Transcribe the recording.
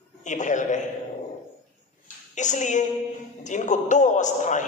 ये फैल गए। इसलिए इनको दो अवस्थाएं।